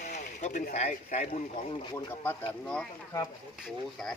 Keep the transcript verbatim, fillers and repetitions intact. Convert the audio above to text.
ก็เป็นสายสายบุญของลุงพลกับป้าแตนเนาะ ครับ โอ้สา